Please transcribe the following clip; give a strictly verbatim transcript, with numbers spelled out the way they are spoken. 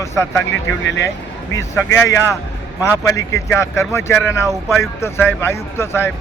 व्यवस्था चांगली ठेवलेली आहे. मी सगळ्या या महापालिकेच्या कर्मचाऱ्यांना, उपायुक्त साहेब, आयुक्त साहेब.